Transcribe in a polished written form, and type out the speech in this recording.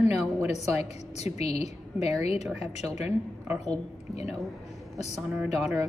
Know what it's like to be married or have children or hold, you know, a son or a daughter.